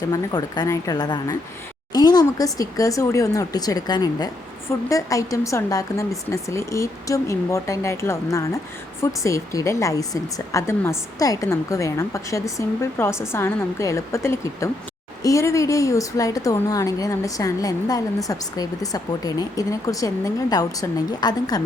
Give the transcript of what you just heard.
കസ്റ്റമറിന് കൊടുക്കാനായിട്ടുള്ളതാണ്. ഇനി നമുക്ക് സ്റ്റിക്കേഴ്സ് കൂടി ഒന്ന് ഒട്ടിച്ചെടുക്കാനുണ്ട്. ഫുഡ് ഐറ്റംസ് ഉണ്ടാക്കുന്ന ബിസിനസ്സിൽ ഏറ്റവും ഇമ്പോർട്ടന്റ് ആയിട്ടുള്ള ഒന്നാണ് ഫുഡ് സേഫ്റ്റിയുടെ ലൈസൻസ്. അത് മസ്റ്റായിട്ട് നമുക്ക് വേണം. പക്ഷേ അത് സിമ്പിൾ പ്രോസസ്സാണ്, നമുക്ക് എളുപ്പത്തിൽ കിട്ടും. ഈ ഒരു വീഡിയോ യൂസ്ഫുൾ ആയിട്ട് തോന്നുവാണെങ്കിൽ നമ്മുടെ ചാനൽ എന്തായാലും ഒന്ന് സബ്സ്ക്രൈബ് ചെയ്ത് സപ്പോർട്ട് ചെയ്യണേ. ഇതിനെക്കുറിച്ച് എന്തെങ്കിലും ഡൗട്ട്സ് ഉണ്ടെങ്കിൽ അതും കമൻറ്റ്.